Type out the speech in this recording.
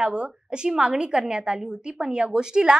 यावं अशी मागणी करण्यात आली होती. पण या गोष्टीला